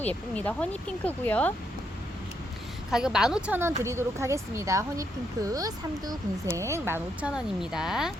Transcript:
예쁩니다. 허니핑크고요. 가격 15,000원 드리도록 하겠습니다. 허니핑크 3두 군생 15,000원입니다.